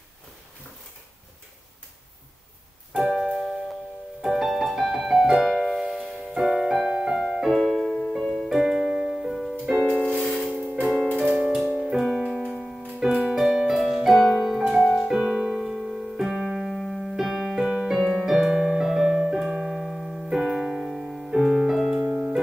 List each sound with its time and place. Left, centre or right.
3.0 s piano: centre
4.2 s music: centre
5.0 s piano: centre
5.3 s music: centre
7.5 s music: centre
8.5 s music: centre
9.8 s music: centre
10.3 s music: centre
13.0 s music: centre
15.6 s keyboard: centre
17.6 s piano: centre
21.3 s music: centre